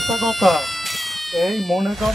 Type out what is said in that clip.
কথা এই মনে কর।